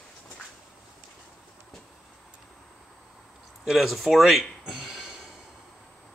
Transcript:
It has a 4.8.